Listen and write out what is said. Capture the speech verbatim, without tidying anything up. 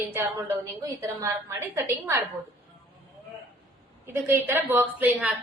Inch armhole ಡೌನಿಂಗು ಈ ತರ mark ಮಾಡಿ ಕಟಿಂಗ್ ಮಾಡ್ಬೋದು. ಇದಕ್ಕೆ ಈ ತರ ಬಾಕ್ಸ್ ಲೈನ್ ಹಾಕಿ.